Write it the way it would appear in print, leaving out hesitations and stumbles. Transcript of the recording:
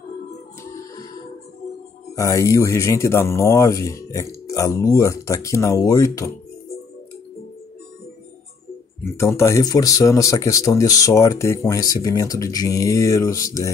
Aí o regente da 9, a Lua, está aqui na 8. Então tá reforçando essa questão de sorte aí com o recebimento de dinheiros,